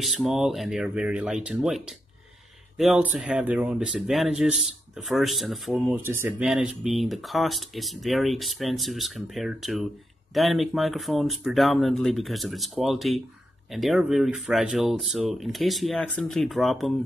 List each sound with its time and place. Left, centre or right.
0.0 s speech: centre